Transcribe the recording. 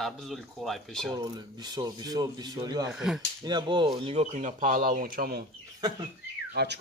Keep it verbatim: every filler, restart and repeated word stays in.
Тарбуз оли корай пеша. Кор оли бисёр, бисёр, бисёриё ҳам. Ина бо нигоҳ кун, ина паҳлавончамон.